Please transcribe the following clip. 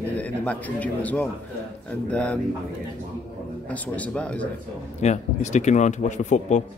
In the Matchroom gym as well, and that's what it's about, isn't it? Yeah, you're sticking around to watch the football.